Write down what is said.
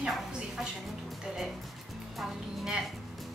Andiamo così facendo tutte le palline.